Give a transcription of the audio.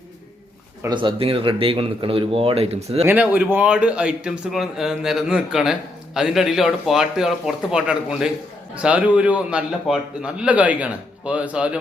അവിടെ സദ്യ ഇങ്ങനെ റെഡി ആയിക്കൊണ്ട് നിൽക്കണം. ഒരുപാട് ഐറ്റംസ്, അങ്ങനെ ഒരുപാട് ഐറ്റംസുകൾ നിരന്ന് നിൽക്കുകയാണ്. അതിന്റെ ഇടയിൽ അവിടെ പാട്ട്, അവിടെ പുറത്ത് പാട്ട് നടക്കുന്നുണ്ട്. സാരു ഒരു നല്ല പാട്ട്, നല്ല ഗായികയാണ്. അപ്പോൾ സാരു.